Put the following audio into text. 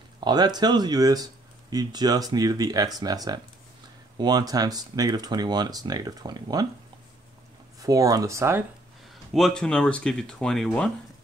All that tells you is you just needed the x massent. 1 times negative 21 is negative 21. 4 on the side. What two numbers give you 21?